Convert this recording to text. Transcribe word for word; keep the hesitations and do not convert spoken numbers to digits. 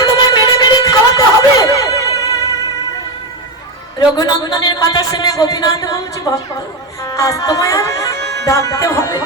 তোমায় মেরে মেরে খাওয়াতে হবে। রঘুনন্দনের কথা শুনে গোপীনাথ বলছে, ভক্ত, আজ তোমায় আর ডাকতে হবে।